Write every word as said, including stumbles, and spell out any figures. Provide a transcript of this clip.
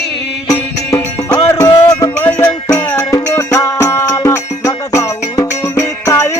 हा रोग भयंकर मोठा आला, नका जाऊ तुम्ही काही.